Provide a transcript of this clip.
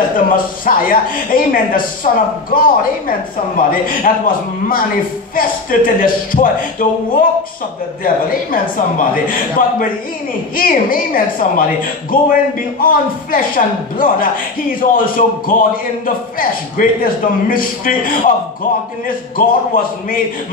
The Messiah, amen, the Son of God, amen, somebody, that was manifested to destroy the works of the devil, amen, somebody. But within him, amen, somebody, going beyond flesh and blood, he is also God in the flesh. Great is the mystery of godliness. God was made